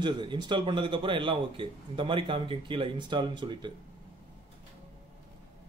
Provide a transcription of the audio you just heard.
Install பண்ணதுக்கப்புறம் எல்லாம் okay. இந்த மாதிரி காமிக்கும் கீழே இன்ஸ்டால்னு சொல்லிட்டு.